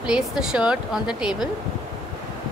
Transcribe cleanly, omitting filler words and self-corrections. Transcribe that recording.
Place the shirt on the table.